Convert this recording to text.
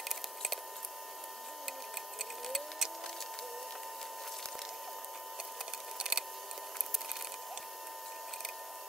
(no speech)